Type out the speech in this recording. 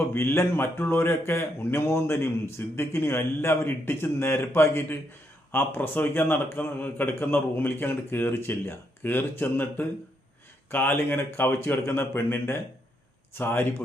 Villain മറ്റുള്ളവരെയൊക്കെ ഉണ്ണിമുകുന്ദനെയും സിദ്ദിഖിനെയും എല്ലാവരും ഇടിച്ച് നിരപ്പാക്കിയിട്ട് ആ പ്രസവിക്കാൻ കിടക്കുന്ന റൂമിലേക്ക് അങ്ങോട്ട് കയറി ചെല്ലുക. കയറി ചെന്നിട്ട് കാലിങ്ങനെ കവച്ച് കിടക്കുന്ന പെണ്ണിന്റെ സാരി.